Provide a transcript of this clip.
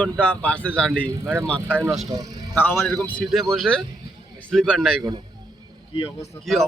ঘন্টা বাসে জার্নি, মানে মাথায় নষ্ট। তাও আবার এরকম সিটে বসে, স্লিপার নাই কোনো। কি অবস্থা! কি।